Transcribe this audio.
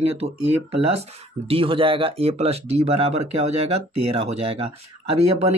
तो ए plus D हो जाएगा, ए प्लस डी बराबर क्या हो जाएगा, 13 हो जाएगा। अब ये बन।